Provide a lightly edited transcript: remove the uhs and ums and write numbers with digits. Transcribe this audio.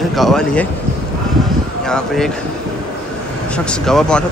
गावा ली है, यहाँ पे एक शख्स गावा बांट।